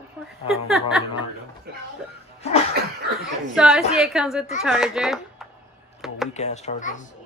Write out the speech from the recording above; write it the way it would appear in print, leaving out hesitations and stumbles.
I don't know, probably not. So I see it comes with the charger. Oh, weak ass charger.